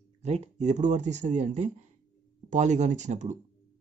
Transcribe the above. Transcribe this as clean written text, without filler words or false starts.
Right? ఇది ఎప్పుడు వర్తిస్తుంది అంటే పాలిగాన్ ఇచ్చినప్పుడు.